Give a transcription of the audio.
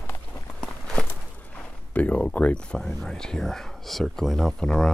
Big old grapevine right here, circling up and around.